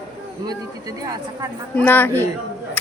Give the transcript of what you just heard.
मध्ये तिथं देवाचा काढणार. नाही.